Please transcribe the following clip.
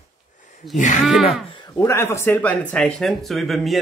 Ja, genau. Oder einfach selber eine zeichnen, so wie bei mir.